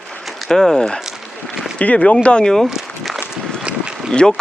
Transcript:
예. 이게 명당이요.